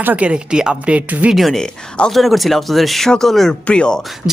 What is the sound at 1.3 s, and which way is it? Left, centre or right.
Speech, centre.